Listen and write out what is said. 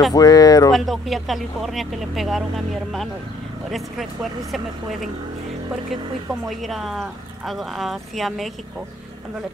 Fueron. Cuando fui a California que le pegaron a mi hermano, por eso recuerdo y se me pueden, porque fui como ir hacia México, cuando le